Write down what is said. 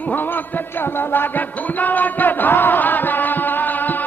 मुहवा से चल लागे खूनवा के धारा।